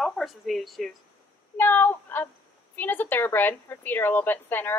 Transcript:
All horses needed shoes. No, Phena's a thoroughbred. Her feet are a little bit thinner.